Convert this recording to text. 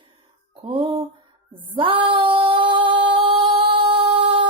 Коза.